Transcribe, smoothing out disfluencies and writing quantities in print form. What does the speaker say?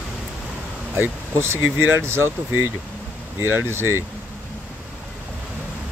Aí consegui viralizar outro vídeo. Viralizei.